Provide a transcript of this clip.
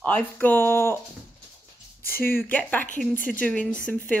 I've got to get back into doing some filming.